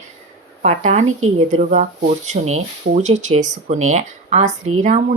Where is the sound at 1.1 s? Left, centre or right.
Right.